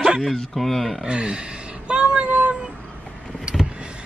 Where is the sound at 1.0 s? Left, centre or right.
Centre.